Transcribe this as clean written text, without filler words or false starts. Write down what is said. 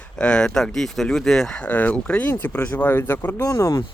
Так, дійсно, люди, українці, проживають за кордоном.